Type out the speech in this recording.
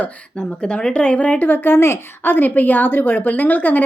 നമുക്ക് നമ്മുടെ ഡ്രൈവറായിട്ട് വെക്കാന്നേ, അതിനിപ്പോൾ യാതൊരു കുഴപ്പമില്ല. നിങ്ങൾക്ക് അങ്ങനെ.